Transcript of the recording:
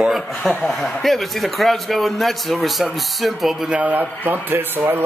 Yeah, but see, the crowd's going nuts over something simple, but now I'm pissed, so I